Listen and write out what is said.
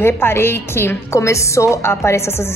Reparei que começou a aparecer essas